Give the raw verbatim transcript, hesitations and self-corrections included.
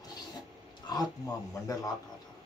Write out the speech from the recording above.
आत्मा मंडराता था।